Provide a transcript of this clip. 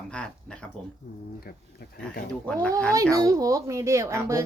มภาษณ์นะครับผม ครับหลักฐานเก่า ให้ดูก่อน โอ้ หลักฐาน ย เก่า 16นี่เดียวอันเบิก